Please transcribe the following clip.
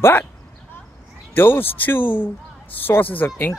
But those two sources of income.